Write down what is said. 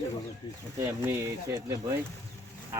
તો એમની એ છે એટલે ભાઈ.